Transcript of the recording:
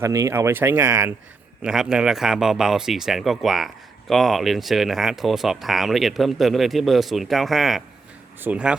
คันนี้เอาไว้ใช้งานนะครับในราคาเบาๆ 400,000 กว่าๆก็เรียนเชิญนะฮะโทรสอบถามรายละเอียดเพิ่มเติมได้เลยที่เบอร์ 095 05